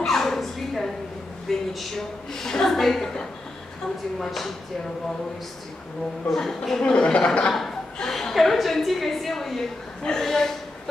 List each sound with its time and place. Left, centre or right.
0.0 s a sound: centre
1.7 s a woman's voice: centre
6.3 s a woman's voice: centre
6.8 s speech: left
8.1 s a woman's voice: centre